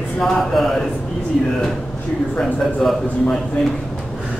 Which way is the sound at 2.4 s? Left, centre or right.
Centre.